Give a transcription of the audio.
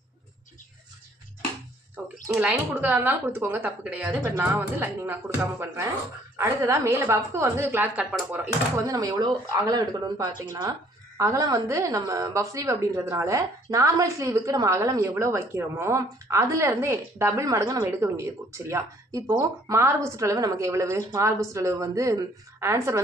Okay, நீங்கள் lining கொடுக்கறதா இருந்தாலும் கொடுத்துக்கோங்க, தப்பு கிடையாது. பட் நான் வந்து லைனிங் நான் கொடுக்காம பண்ணுறேன். அடுத்ததாக மேலே பஃப்க்கு வந்து கிளாத் கட் பண்ண போகிறோம். இதுக்கு வந்து நம்ம எவ்வளோ அகலம் எடுக்கணும்னு பார்த்தீங்கன்னா, அகலம் வந்து நம்ம பஃப் ஸ்லீவ் அப்படின்றதுனால நார்மல் ஸ்லீவுக்கு நம்ம அகலம் எவ்வளோ வைக்கிறோமோ அதுலேருந்து டபுள் மடங்கு நம்ம எடுக்க வேண்டியிருக்கும். சரியா? இப்போது மார்பு சுற்றளவு நமக்கு எவ்வளவு? மார்பு சுற்றளவு வந்து ஆன்சர் வந்து